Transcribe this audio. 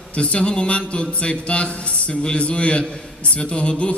То з цього моменту цей птах символізує Святого Духа.